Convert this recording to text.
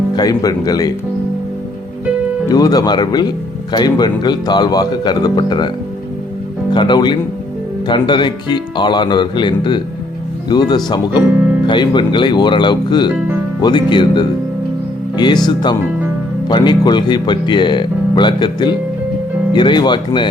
கைம்பெண்களே. யூத மரபில் கைம்பெண்கள் தாழ்வாக கருதப்பட்டன. கடவுளின் தண்டனைக்கு ஆளானவர்கள் என்று யூத சமூகம் கைம்பெண்களை ஓரளவுக்கு ஒதுக்கியிருந்தது. இயேசு தம் பணி கொள்கை பற்றிய விளக்கத்தில் இறைவாக்கின